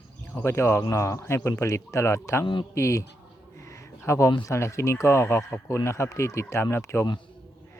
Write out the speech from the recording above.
เขาก็จะออกหน่อให้ผลผลิตตลอดทั้งปี ครับผมสำหรับคลิปนี้ก็ขอขอบคุณนะครับที่ติดตามรับชม